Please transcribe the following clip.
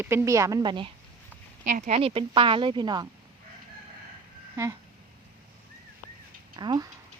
เป็นเบี้ยมันบัดนี้ เนี่ยแถวนี้เป็นป่าเลยพี่น้อง ฮะ เอา